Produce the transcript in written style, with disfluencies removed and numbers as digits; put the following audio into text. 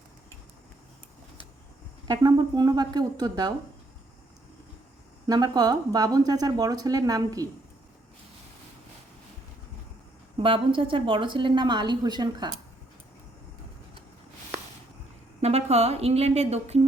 1 নম্বর পূর্ণবাক্যে উত্তর দাও। নাম্বার ক, বাবন চাচার বড় ছেলের নাম কি? বাবন চাচার বড় ছেলের নাম আলী হোসেন খাঁ। নাম্বার খ, ইংল্যান্ডের দক্ষিণ